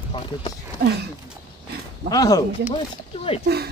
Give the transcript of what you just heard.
Pockets. Oh, what? Right.